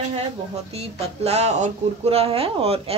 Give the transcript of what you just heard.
है, बहुत ही पतला और कुरकुरा है और।